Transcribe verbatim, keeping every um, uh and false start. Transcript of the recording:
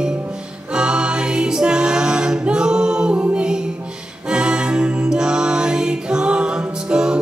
Eyes that know me, and I can't go.